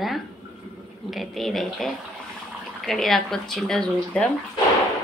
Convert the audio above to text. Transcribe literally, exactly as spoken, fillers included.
ఇంకైతే ఇదైతే ఎక్కడి దాకా వచ్చిందో చూద్దాం.